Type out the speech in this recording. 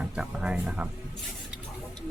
จับมาให้นะครับ